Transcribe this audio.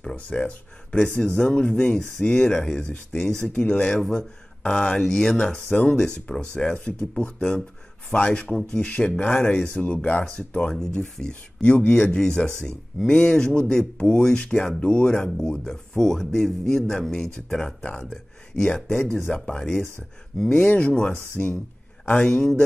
Processo, precisamos vencer a resistência que leva à alienação desse processo e que, portanto, faz com que chegar a esse lugar se torne difícil. E o guia diz assim: mesmo depois que a dor aguda for devidamente tratada e até desapareça, mesmo assim, ainda